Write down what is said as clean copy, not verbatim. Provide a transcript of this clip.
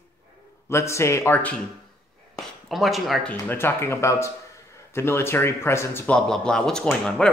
let's say, RT. I'm watching RT, and they're talking about the military presence, blah, blah, blah. What's going on? Whatever.